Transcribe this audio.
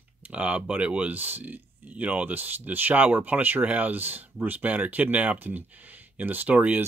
But it was, you know, this shot where Punisher has Bruce Banner kidnapped, and the story is